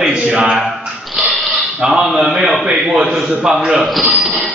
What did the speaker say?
背起来，然后呢，没有背过就是放热。